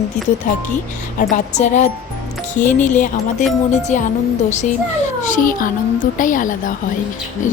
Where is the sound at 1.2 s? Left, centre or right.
Left.